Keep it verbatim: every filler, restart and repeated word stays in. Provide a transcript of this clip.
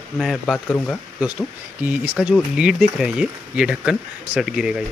मैं बात करूंगा दोस्तों कि इसका जो लीड देख रहे हैं, ये ये ढक्कन सट गिरेगा ये।